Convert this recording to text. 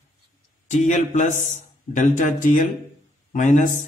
TL plus delta TL minus